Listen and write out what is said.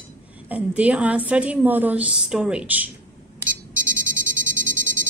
And there are 30 models storage.